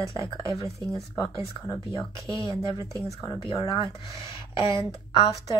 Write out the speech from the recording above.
Like everything is gonna be okay and everything is gonna be alright. And after.